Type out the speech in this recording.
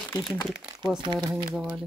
Очень классно организовали.